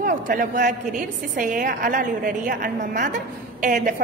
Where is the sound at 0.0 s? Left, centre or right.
Right.